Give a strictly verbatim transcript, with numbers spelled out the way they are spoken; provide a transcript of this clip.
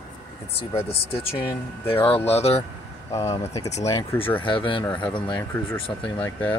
You can see by the stitching, they are leather. Um, I think it's Land Cruiser Heaven or Heaven Land Cruiser, something like that.